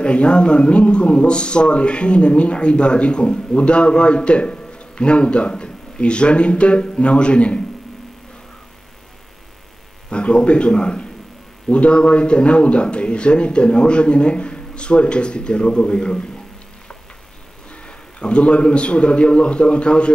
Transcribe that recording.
Ejama minkum was-salihine min ibadikum. Udavajte neudate i ženite neoženjene. Dakle, opet u naredbi. Udavajte neudate i ženite neoženjene svoje čestite robove i robinje. Abdullah ibn Mas'ud radijallahu ta'ala kaže: